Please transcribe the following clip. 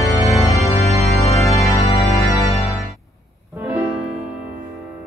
(no speech)